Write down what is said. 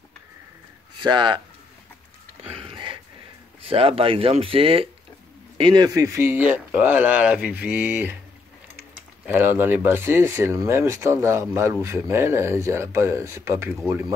Ça, par exemple, c'est une fifi. Voilà la fifi. Alors, dans les bassets, c'est le même standard, mâle ou femelle. C'est pas plus gros les mâles.